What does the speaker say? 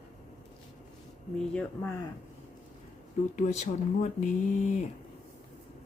มีเยอะมาก ดูตัวชนงวดนี้